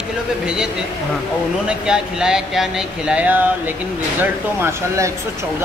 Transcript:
Kilo पे भेजे थे। हाँ। और उन्होंने क्या खिलाया क्या नहीं खिलाया, लेकिन रिजल्ट तो माशाल्लाह 114।